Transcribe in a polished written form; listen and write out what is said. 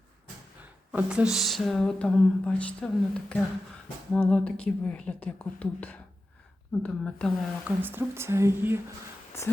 Оце ж там, бачите, воно таке мало такий вигляд, як отут. Ну, там металева конструкція, і це.